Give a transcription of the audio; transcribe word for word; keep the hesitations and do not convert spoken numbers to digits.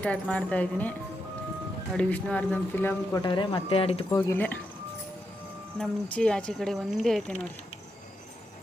Start ಮಾಡ್ತಾಯಿದ್ದೀನಿ ನೋಡಿ. Vishnuvardhan film ಕೊಟ್ಟವ್ರೆ, ಮತ್ತೆ ಆಡಿದ್ದಕ್ಕೆ ಹೋಗಿಲ್ಲ. ನಮ್ಮ ಮುಂಚೆ ಆಚೆ ಕಡೆ ಒಂದೇ ಐತೆ ನೋಡಿ.